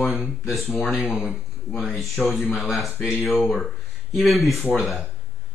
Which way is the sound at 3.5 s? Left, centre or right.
Centre.